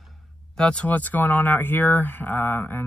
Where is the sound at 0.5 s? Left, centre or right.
Centre.